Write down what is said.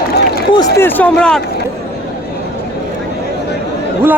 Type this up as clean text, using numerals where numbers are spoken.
কুস্তির সম্রাট।